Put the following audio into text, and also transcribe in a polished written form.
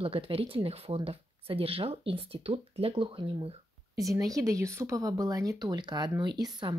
Благотворительных фондов, содержал институт для глухонемых. Зинаида Юсупова была не только одной из самых